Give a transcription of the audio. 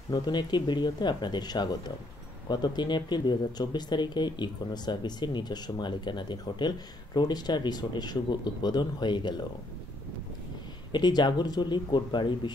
নতুন একটি ভিডিওতে আপনাদের স্বাগতম। গত 3 এপ্রিল 2024 তারিখে ইকোনো সার্ভিসের নিজস্ব মালিকানাধীন hotel road star রিসোর্টের শুভ উদ্বোধন হয়ে গেল। এটি জাগুরজুলি কোটবাড়ি।